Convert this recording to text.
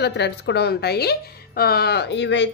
Threads కూడా ఉంటాయి. ఇవైతే.